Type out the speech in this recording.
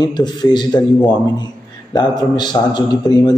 Offesi dagli uomini. L'altro messaggio di prima.